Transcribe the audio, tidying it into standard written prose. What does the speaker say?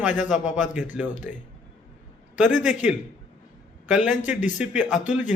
माझ्या जबाबात घेतले होते. तरी देखील कल्याणचे DCP Atul.